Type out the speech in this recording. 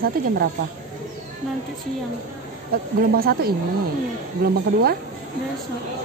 Satu jam berapa? Nanti siang. Gelombang satu ini. Iya. Gelombang kedua? Besok.